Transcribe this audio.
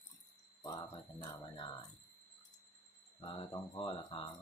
ป้าพัฒนามานาน ป้าก็ต้องขอราคา